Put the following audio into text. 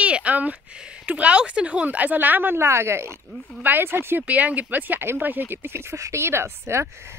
Du brauchst den Hund als Alarmanlage, weil es halt hier Bären gibt, weil es hier Einbrecher gibt. Ich verstehe das, ja.